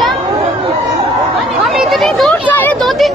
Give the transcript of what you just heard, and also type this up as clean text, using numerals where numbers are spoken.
हम इतनी दूर से आए, 2-3।